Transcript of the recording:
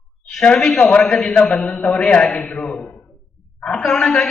ಶ್ರಮಿಕ ವರ್ಗದಿಂದ ಬಂದಂಥವರೇ ಆಗಿದ್ರು. ಆ ಕಾರಣಕ್ಕಾಗಿ.